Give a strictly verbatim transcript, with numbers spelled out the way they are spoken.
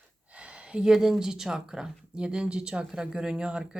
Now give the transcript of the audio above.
Yedinci çakra. Yedinci çakra görünüyor arkadaşlar.